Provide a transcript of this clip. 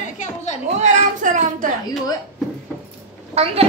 ओ आराम से, आराम से। अंकल।